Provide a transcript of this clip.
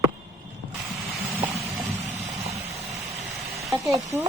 একটু।